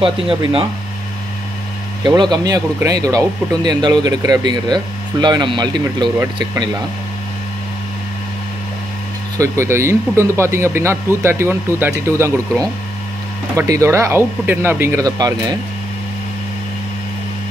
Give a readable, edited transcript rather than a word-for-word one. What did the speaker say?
பார்த்தீங்க அப்படின்னா எவ்வளோ கம்மியாக கொடுக்குறேன், இதோட அவுட்புட் வந்து எந்த அளவுக்கு எடுக்கிறேன் அப்படிங்கிறத ஃபுல்லாகவே நம்ம மல்டிமீட்டரில் ஒரு வாட்டி செக் பண்ணிடலாம். ஸோ இப்போ இதோட இன்புட் வந்து பார்த்தீங்க அப்படின்னா 231 232 தான் கொடுக்குறோம். பட் இதோட அவுட்புட் என்ன அப்படிங்கிறத பாருங்கள்.